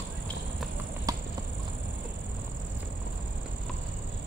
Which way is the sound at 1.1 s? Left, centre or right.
Centre.